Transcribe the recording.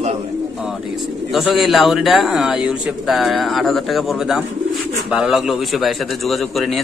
ও ঠিক আছে। দর্শক, এই লাহোরিটা ইউরোপ 8000 টাকা পড়বে দাম। ভালো লাগলো অবশ্যই ভাইয়ের সাথে যোগাযোগ করে নিয়ে।